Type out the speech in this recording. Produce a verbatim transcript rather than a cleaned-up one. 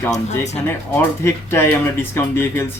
যেখানে অর্ধেকটাই আমরা ডিসকাউন্ট দিয়ে ফেলছি।